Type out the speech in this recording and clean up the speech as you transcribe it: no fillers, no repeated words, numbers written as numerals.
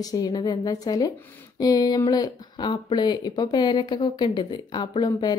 ചെയ്യണത്. എന്താ വെച്ചാൽ നമ്മൾ ആപ്പിള് ഇപ്പോൾ പേരക്കൊക്കെ ഉണ്ട്, ഇത് ആപ്പിളും.